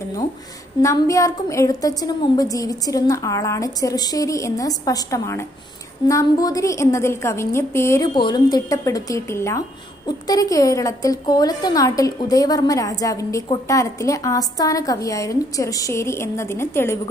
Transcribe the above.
നമ്പ്യാർക്കും എഴുത്തച്ഛനും മുമ്പ് ജീവിച്ചിരുന്ന ആളാണ് ചെറുശ്ശേരി എന്ന് സ്പഷ്ടമാണ്. നമ്പൂതിരി എന്നതിൽ കവിഞ്ഞ് പേരുപോലും തിട്ടപ്പെടുത്തിയിട്ടില്ല. ഉത്തരകേരളത്തിൽ കോലത്തുനാട്ടിൽ ഉദയവർമ്മ രാജാവിന്റെ കൊട്ടാരത്തിലെ ആസ്ഥാന കവിയായിരുന്നു ചെറുശ്ശേരി എന്നതിന് തെളിവുകൾ.